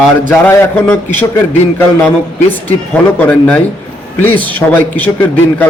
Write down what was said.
আর যারা এখনও কৃষকের দিনকাল নামক পেজটি ফলো করেন নাই, প্লিজ সবাই কৃষকের দিনকাল।